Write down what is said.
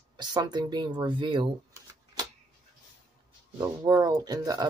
Something being revealed. The World in the